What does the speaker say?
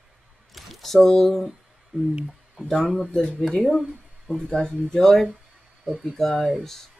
So, I'm done with this video. Hope you guys enjoyed. Hope you guys